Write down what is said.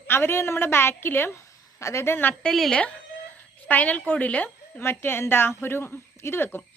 അവർ നമ്മുടെ ബാക്കിൽ, അതായത് നട്ടെല്ലിൽ, സ്പൈനൽ കോഡിൽ മറ്റേ എന്താ ഒരു ഇത് വെക്കും.